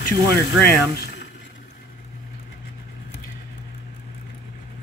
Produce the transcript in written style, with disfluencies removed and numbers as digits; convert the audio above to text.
200 grams.